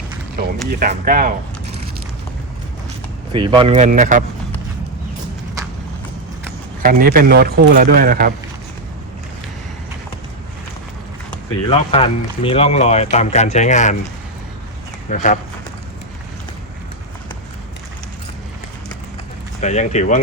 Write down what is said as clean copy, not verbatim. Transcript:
โฉม E39 สีบอลเงินนะครับ คันนี้เป็นโน้ตคู่แล้วด้วยนะครับ สีรอบคันมีร่องรอยตามการใช้งานนะครับ แต่ยังถือว่า